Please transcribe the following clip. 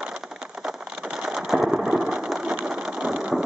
(no speech)